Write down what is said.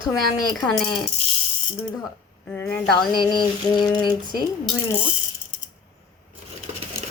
প্রথমে আমি এখানে দুই ধরনের ডাল নিয়ে নিচ্ছি, 2 মুঠ।